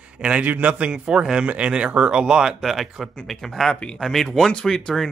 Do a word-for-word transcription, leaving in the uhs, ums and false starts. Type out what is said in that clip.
And I do nothing for him, and it hurt a lot that I couldn't make him happy. I made one tweet during